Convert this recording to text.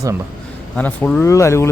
ഉണ്ടോ? അങ്ങനെ ഫുൾ അലുകൾ.